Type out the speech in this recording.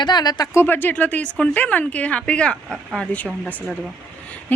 కదా, అలా తక్కువ బడ్జెట్లో తీసుకుంటే మనకి హ్యాపీగా. అది చూడండి అసలు అదిగో.